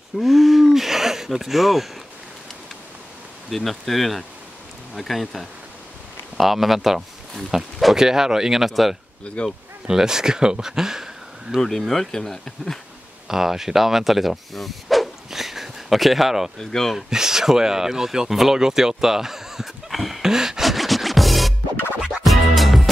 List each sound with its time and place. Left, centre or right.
0.2 s cattle: centre
3.4 s speech: centre
9.2 s speech: left
9.8 s speech: centre
11.5 s speech: centre
13.3 s speech: centre
16.5 s speech: centre
16.9 s a sound: centre
22.2 s music: centre